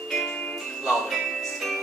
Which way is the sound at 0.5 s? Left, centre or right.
Centre.